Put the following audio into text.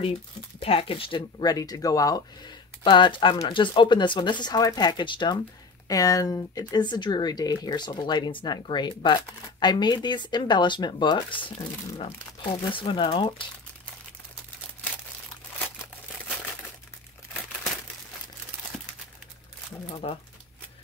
Packaged and ready to go out. But I'm going to just open this one. This is how I packaged them. And it is a dreary day here, so the lighting's not great. But I made these embellishment books, and I'm going to pull this one out. All the